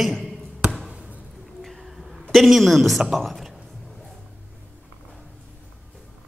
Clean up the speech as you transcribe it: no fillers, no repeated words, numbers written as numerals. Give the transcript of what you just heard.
Terminando essa palavra.